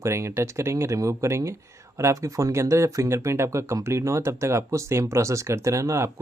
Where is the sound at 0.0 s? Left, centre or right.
Right.